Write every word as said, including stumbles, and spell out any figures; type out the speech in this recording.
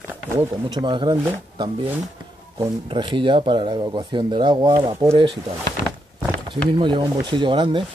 Hueco mucho más grande, también con rejilla para la evacuación del agua, vapores y tal. Asimismo lleva un bolsillo grande.